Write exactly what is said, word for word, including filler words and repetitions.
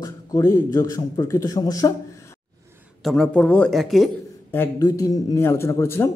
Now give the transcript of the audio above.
করি যোগ সম্পর্কিত সমস্যা। তো আমরা পর্ব একে এক দুই তিন নিয়ে আলোচনা করেছিলাম।